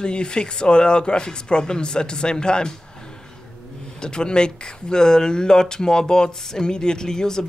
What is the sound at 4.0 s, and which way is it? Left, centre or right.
Speech, left.